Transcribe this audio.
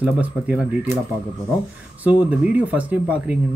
Syllabus பற்றியெல்லாம் டீட்டெயிலாக பார்க்க போகிறோம். ஸோ இந்த video first time பார்க்குறீங்கன்னா